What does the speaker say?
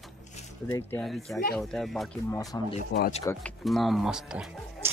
तो देखते हैं अभी क्या क्या होता है। बाकी मौसम देखो आज का कितना मस्त है।